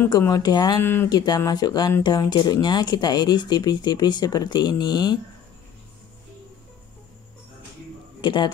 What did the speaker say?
Kemudian kita masukkan daun jeruknya, kita iris tipis-tipis seperti ini. Kita